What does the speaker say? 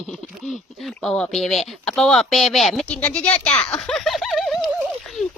ปะวะเปแวะปะวะเปแวะไม่กินกันเยอะๆจ้ะ